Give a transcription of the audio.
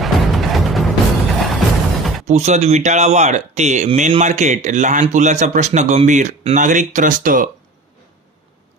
पुसद विटाळावाड ते main market लहान पुलाचा प्रश्न गंभीर, नागरिक त्रस्त.